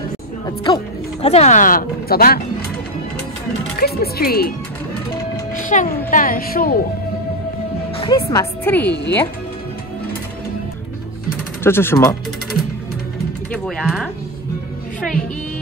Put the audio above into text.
Let's go! 가자! 走吧。 Christmas tree. 圣诞树。 크리스마스 트리. 这是什么？ 이게 뭐야? 睡衣。